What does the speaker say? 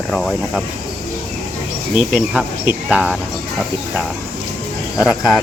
ร้อยนะครับ นี้เป็นพระปิดตานะครับ พระปิดตา ราคา